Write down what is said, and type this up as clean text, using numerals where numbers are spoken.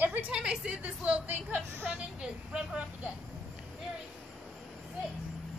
Every time I see this little thing comes running to rev her up again. Mary, sit.